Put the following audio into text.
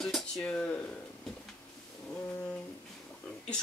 І